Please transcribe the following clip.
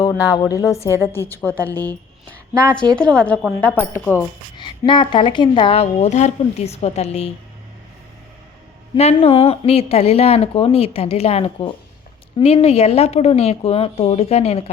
నా ఒడిలో సేద తీర్చుకో తల్లి. నా చేతులు వదలకుండా పట్టుకో. నా తల కింద ఓదార్పును తీసుకో తల్లి. నన్ను నీ తల్లిలా అనుకో, నీ తండ్రిలా అనుకో. నిన్ను ఎల్లప్పుడూ నీకు తోడుగా నేను.